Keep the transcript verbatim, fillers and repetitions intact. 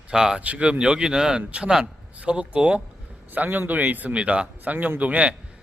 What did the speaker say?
자, 지금 여기는 천안 서북구 쌍령동에 있습니다. 쌍령동에.